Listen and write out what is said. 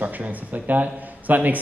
Structure and stuff like that. So that makes